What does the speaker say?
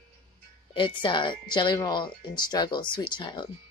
It's Jelly Roll and Struggle, Sweet Child.